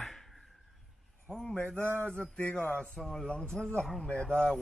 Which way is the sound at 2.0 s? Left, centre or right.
Left.